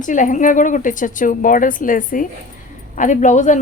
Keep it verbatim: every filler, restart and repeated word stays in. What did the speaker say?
లెహంగా కూడా కుట్టించవచ్చు బార్డర్స్ లేసి. అది బ్లౌజ్.